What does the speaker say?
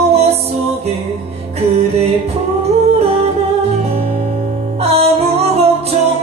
속에 그대 불안한 아무 걱정.